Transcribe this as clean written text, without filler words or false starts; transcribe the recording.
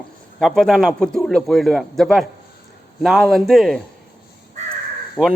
அப்போ தான் நான் புத்து உள்ளே போயிடுவேன். இந்த பார், நான் வந்து